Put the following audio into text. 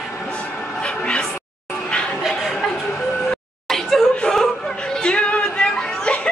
Dude, they're really.